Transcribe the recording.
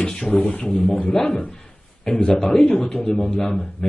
Sur le retournement de l'âme, elle nous a parlé du retournement de l'âme, mais